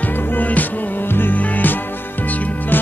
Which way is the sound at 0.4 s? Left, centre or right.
Left.